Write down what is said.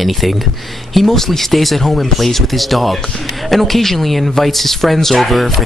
Anything. He mostly stays at home and plays with his dog, and occasionally invites his friends over for